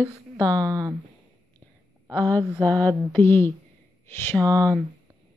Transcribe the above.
Pakistan, आज़ादी, शान।